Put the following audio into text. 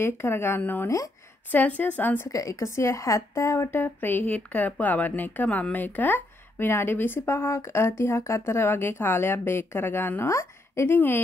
Bake කරගන්න ඕනේ. Celsius අංශක 170ට ප්‍රීහීට් කරපු අවන් එක මම මේක විනාඩි 25ක් 30ක් අතර වගේ කාලයක් බේක් කරගන්නවා. ඉතින් ඒ